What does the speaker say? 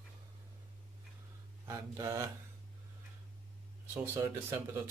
And it's also December the